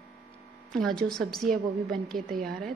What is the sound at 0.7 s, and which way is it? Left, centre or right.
A woman's voice, centre.